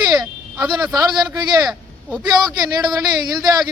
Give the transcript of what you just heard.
ಅದನ್ನು ಸಾರ್ವಜನಿಕರಿಗೆ ಉಪಯೋಗಕ್ಕೆ ನೀಡೋದ್ರಲ್ಲಿ ಇಲ್ಲದೆ ಆಗಿದೆ.